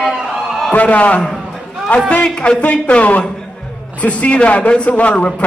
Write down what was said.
But I think though, to see that, there's a lot of repression.